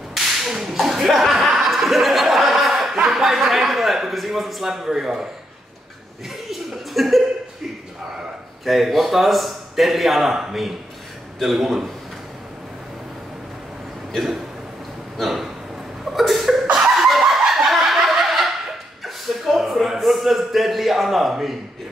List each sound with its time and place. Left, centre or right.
0.1 s whip: centre
1.6 s chuckle: centre
3.1 s a sound: centre
4.7 s speech: centre
6.2 s chuckle: centre
8.6 s a man's voice: centre
14.1 s a man's voice: centre
15.1 s dog: centre
16.1 s a sound: centre
16.8 s snicker: centre
19.0 s a sound: centre